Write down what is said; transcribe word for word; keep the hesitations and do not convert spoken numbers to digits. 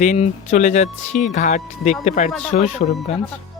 দেন চলে যাচ্ছি ঘাট, দেখতে পারছো স্বরূপগঞ্জ।